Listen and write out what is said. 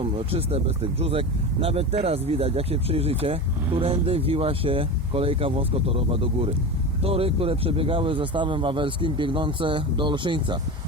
Czyste, bez tych brzuzek. Nawet teraz widać, jak się przyjrzycie, którędy wiła się kolejka wąskotorowa do góry. Tory, które przebiegały zestawem wawelskim, biegnące do Olszyńca.